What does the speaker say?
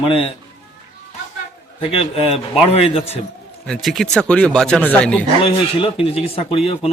মানে থেকে বার হয়ে যাচ্ছে। চিকিৎসা করিয়ে বাঁচানো যায়নি। খুব ভালোই হয়েছিল, কিন্তু চিকিৎসা করিয়েও কোনো।